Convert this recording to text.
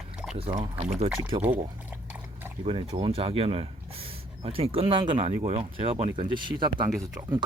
그래서 한 번 더 지켜보고 이번에 좋은 자견을, 발정이 끝난 건 아니고요. 제가 보니까 이제 시작 단계에서 조금.